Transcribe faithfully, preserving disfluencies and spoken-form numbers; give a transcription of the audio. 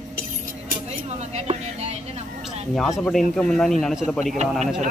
நீ ஆசைப்பட்ட இன்கம் இருந்தால் நீ நினச்சதை படிக்கலாம், நினச்சதை.